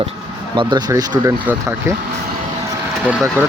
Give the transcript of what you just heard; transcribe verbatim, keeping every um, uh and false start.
মাদ্রাসার স্টুডেন্টরা থাকে, পর্দা করে।